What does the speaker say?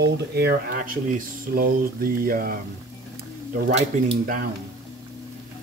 Cold air actually slows the ripening down.